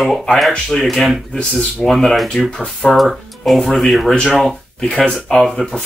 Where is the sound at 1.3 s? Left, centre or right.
Centre.